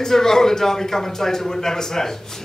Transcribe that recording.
A roller derby commentator would never say.